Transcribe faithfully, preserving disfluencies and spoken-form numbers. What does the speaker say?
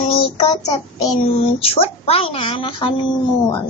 นี้ก็จะเป็นชุดว่ายน้ำนะคะ มีหมวก